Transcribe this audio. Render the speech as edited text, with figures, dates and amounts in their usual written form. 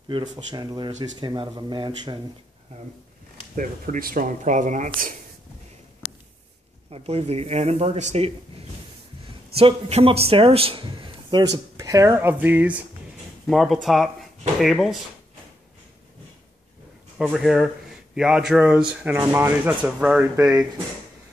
Beautiful chandeliers. These came out of a mansion. They have a pretty strong provenance. I believe the Annenberg estate. So come upstairs. There's a pair of these marble top tables. Over here, Lladrós and Armani's. That's a very big